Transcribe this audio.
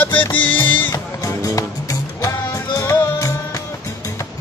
Appétit.